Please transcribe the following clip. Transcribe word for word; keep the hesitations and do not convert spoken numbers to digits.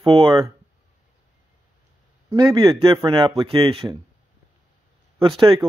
for maybe a different application. Let's take a